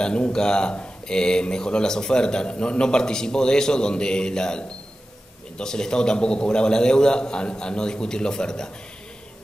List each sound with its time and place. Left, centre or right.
0.3 s speech: centre